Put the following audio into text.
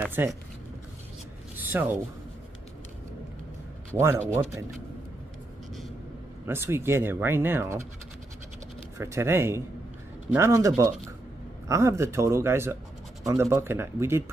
That's it. So, what a whooping. Unless we get it right now for today, not on the book. I'll have the total, guys, on the book, and we did.